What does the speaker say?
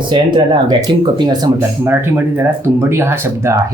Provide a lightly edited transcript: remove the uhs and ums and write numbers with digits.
यंत्राला vacuum cupping असं म्हणतात. मराठीमध्ये त्याला तुंबडी हा शब्द आहे.